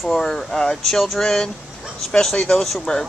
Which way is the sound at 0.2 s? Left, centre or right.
Centre.